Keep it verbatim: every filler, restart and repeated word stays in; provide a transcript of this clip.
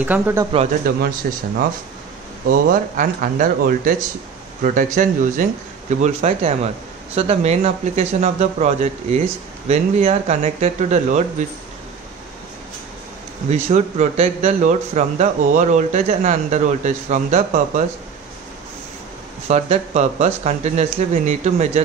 Welcome to the project demonstration of over and under voltage protection using triple five timer. So the main application of the project is when we are connected to the load, we, we should protect the load from the over voltage and under voltage. From the purpose, for that purpose, continuously we need to measure.